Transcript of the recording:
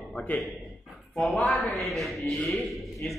Okay. For 180 is